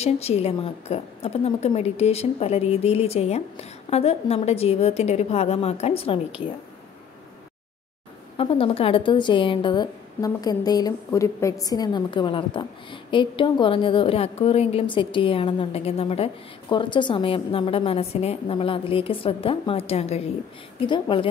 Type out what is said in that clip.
ശീലമാക്കുക. അപ്പം നമുക്ക് മെഡിറ്റേഷൻ പല രീതിയിൽ ചെയ്യാം. അത് നമ്മുടെ ജീവിതത്തിന്റെ ഒരു ഭാഗമാക്കാൻ ശ്രമിക്കുക. അപ്പം നമുക്ക് അടുത്തത് ചെയ്യേണ്ടത്, നമുക്ക് എന്തെങ്കിലും ഒരു പെറ്റ്സിനെ നമുക്ക് വളർത്താം. ഏറ്റവും കുറഞ്ഞത് ഒരു അക്വേറിയമെങ്കിലും സെറ്റ് ചെയ്യുകയാണെന്നുണ്ടെങ്കിൽ നമ്മുടെ കുറച്ച് സമയം നമ്മുടെ മനസ്സിനെ നമ്മൾ അതിലേക്ക് ശ്രദ്ധ മാറ്റാൻ കഴിയും. ഇത് വളരെ